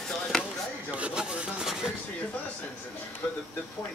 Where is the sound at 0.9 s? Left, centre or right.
Centre.